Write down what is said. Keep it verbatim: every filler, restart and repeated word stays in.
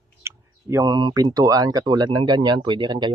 Yung pintuan katulad ng ganyan, pwede rin kayo.